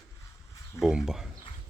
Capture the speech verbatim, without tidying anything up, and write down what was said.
Бомба.